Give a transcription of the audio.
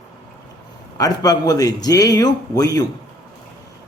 அடுத்து பார்க்கும்போது ஜேயும் ஒய்யும்.